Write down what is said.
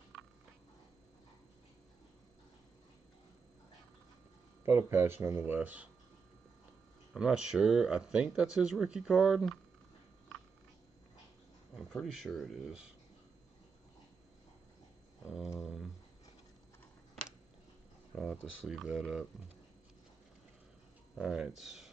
But a patch nonetheless. I'm not sure. I think that's his rookie card. I'm pretty sure it is. I'll have to sleeve that up. All right.